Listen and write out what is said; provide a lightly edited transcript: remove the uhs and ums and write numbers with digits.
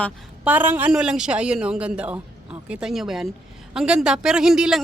Parang ano lang siya, ayun oh, ang ganda oh. Oh, kita niyo ba yan? Ang ganda, pero hindi lang.